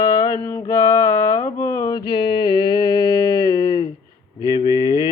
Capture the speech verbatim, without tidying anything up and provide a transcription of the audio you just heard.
গান গাবো যে ভেবে।